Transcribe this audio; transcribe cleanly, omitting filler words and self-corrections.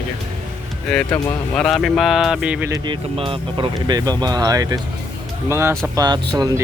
Ito, marami mabibili dito mga kaprop, iba-ibang mga items. Mga sapatos lang.